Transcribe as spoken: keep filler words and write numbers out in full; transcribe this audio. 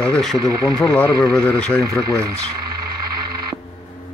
Adesso devo controllare per vedere se è in frequenza.